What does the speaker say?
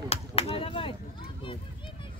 Давай, давай.